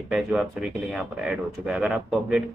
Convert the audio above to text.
Patch जो आप सभी के लिए यहाँ पर ऐड हो चुका है। अगर आपको अपडेट।